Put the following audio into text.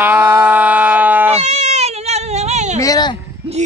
Mire.